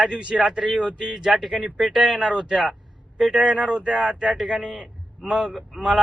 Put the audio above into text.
त्या दिवशी रात्री होती, ज्या ठिकाणी पेट्या येणार होत्या त्या ठिकाणी मग मला.